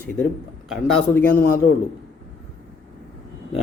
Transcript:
ഇതൊരു കണ്ടാസ്വദിക്കാമെന്ന് മാത്രമേ ഉള്ളൂ.